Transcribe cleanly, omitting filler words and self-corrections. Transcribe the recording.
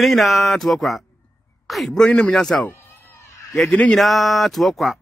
Ne nyinaa to kwa. Ai, buroni ne mu nyansa o. Yɛgye ne nyinaa to kwa.